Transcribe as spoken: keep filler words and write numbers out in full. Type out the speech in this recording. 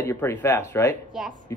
You're pretty fast, right? Yes. You